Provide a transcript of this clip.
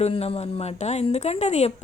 ఉన్నాం అనమాట. ఎందుకంటే అది.